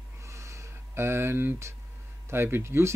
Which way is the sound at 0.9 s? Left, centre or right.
Right.